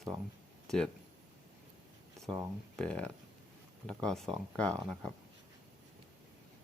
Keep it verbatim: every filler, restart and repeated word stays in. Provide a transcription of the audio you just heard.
สองเจ็ด สองแปด แล้วก็สองเก้านะครับ